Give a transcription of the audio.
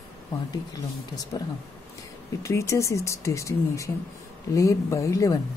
40 kilometers per hour. It reaches its destination late by 11.